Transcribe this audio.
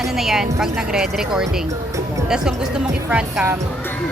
Ano na yan, pag nag-red, recording. Tapos kung gusto mong i-front cam,